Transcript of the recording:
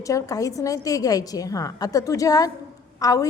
त्याच्यावर काहीच नाही ते घ्यायचे. हां, आता तुझ्या आवडी.